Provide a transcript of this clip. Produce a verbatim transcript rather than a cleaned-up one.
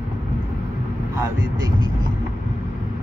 Holiday.